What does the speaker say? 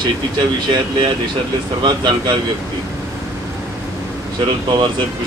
शेतीच्या विषयातले या देशातले सर्वात जाणकार व्यक्ती शरद पवार साहेब.